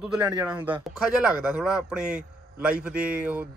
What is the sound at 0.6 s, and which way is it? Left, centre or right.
Speech, centre.